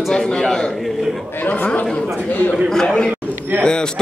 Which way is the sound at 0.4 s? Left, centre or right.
Centre.